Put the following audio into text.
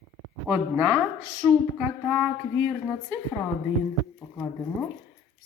Одна шубка, так, вірно, цифра 1. Покладемо.